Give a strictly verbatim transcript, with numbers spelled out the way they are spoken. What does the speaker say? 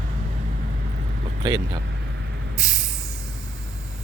รถเครนครับ